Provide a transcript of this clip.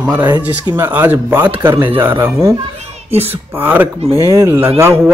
हमारा है जिसकी मैं आज बात करने जा रहा हूँ। इस पार्क में लगा हुआ।